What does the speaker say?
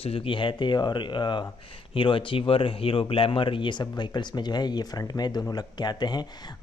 Suzuki हैते और hero achiever, hero glamour, ये सब व्हीकल्स में जो है ये फ्रंट में दोनों लग के आते हैं।